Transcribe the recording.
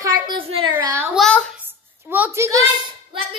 Cartwheels in a row. Well, we'll do this. Let me.